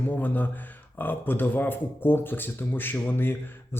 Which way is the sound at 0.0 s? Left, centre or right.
Left.